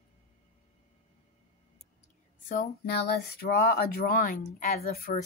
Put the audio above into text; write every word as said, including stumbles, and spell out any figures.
So now let's draw a drawing as a first.